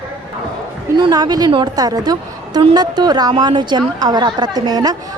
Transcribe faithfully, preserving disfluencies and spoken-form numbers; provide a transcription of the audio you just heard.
ಇನ್ನು ನಾವಿಲ್ಲಿ ನೋಡ್ತಾ ಇರೋದು ತುಣ್ಣತ್ತು ರಾಮಾನುಜನ್ ಅವರ ಪ್ರತಿಮೆಯನ್ನು.